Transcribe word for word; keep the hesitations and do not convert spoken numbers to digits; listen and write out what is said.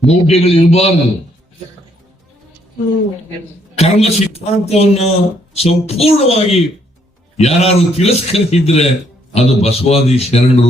ಮೌಢ್ಯಗಳು ಇರಬಾರದು. ಕರ್ಮ ಸಿದ್ಧಾಂತವನ್ನ ಸಂಪೂರ್ಣವಾಗಿ ಯಾರು ತಿರಸ್ಕರಿಸಿದ್ರೆ ಅದು ಬಸವಾದಿ ಶರಣರು.